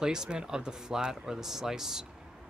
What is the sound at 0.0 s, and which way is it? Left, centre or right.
Speech, centre.